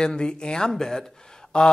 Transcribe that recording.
the ambit.